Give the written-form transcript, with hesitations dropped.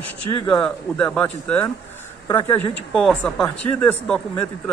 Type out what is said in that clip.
Instiga o debate interno para que a gente possa, a partir desse documento